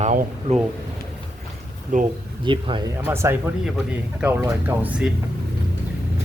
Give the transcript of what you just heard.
าวลูก ลูกหยิบให้เอามาใส่พอดีพอดี990